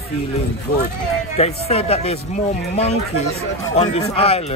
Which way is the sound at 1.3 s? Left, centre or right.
Left.